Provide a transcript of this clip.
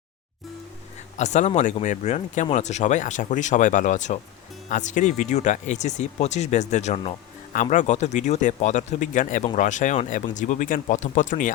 আসসালামু আলাইকুম এভরিওয়ান, কেমন আছো সবাই? আশা করি সবাই ভালো আছো। আজকের এই ভিডিওটা এইচএসসি 25 ব্যাচদের জন্য। আমরা গত ভিডিওতে পদার্থবিজ্ঞান এবং রসায়ন এবং জীববিজ্ঞান প্রথম পত্র নিয়ে